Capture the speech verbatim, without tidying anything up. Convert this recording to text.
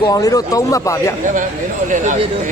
ကိုအောင်လေးတို့သုံးမှတ်ပါဗျ။